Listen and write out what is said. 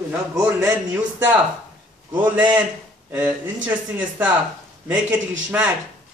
Go learn new stuff. Go learn interesting stuff. Make it geschmack.